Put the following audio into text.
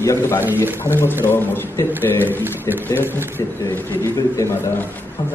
이야기도 많이 하는 것처럼 뭐 10대 때, 20대 때, 30대 때 이렇게 읽을 때마다 항상.